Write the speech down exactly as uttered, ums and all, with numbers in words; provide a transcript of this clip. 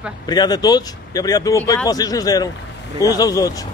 Obrigado a todos e obrigado pelo apoio que vocês nos deram, uns aos outros.